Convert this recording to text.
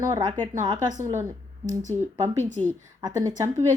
రాకెట్నో ఆకాశంలో నుంచి పంపించి అతన్ని చంపివేసి.